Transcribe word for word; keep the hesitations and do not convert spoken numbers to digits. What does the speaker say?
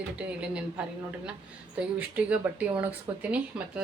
ಇಟ್ಟೀನಿ ಇಲ್ಲೇ ನೆನಪಾರಿ ನೋಡ್ರಿ ನಾ. ಸೊ ಇವಿಷ್ಟೀಗ ಬಟ್ಟೆ ಒಣಗಿಸ್ಕೋತೀನಿ ಮತ್ತು.